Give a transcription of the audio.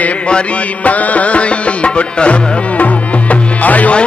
बारी माई बटाऊ आयो।